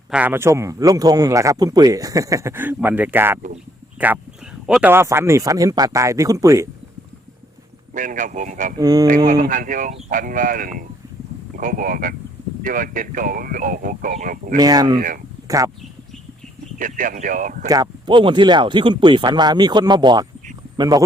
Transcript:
พามาชมลงทงแหละครับ คุณปุ๋ย บรรยากาศ ครับ โอ้แต่ว่าฝันนี่ฝันเห็นป่าตายที่คุณปุ๋ย แม่นครับผมครับ อืม ไอ้งวดบางอันที่ว่าพันว่านั่นเขาบอกกันที่ว่า7 9มันไปออก6 9ครับผม แม่น ครับ เจ็ดเต็มเดียว ครับโอ้วันที่แล้วที่คุณปุ๋ยฝันว่ามีคนมาบอก มันบอก